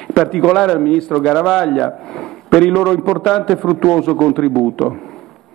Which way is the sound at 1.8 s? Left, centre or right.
Centre.